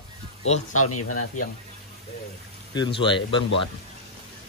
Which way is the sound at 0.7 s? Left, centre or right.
Left.